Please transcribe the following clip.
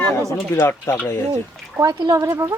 এখনো বিরাট তাগড়াই আছে। কয় কিলো হবে রে বাবা?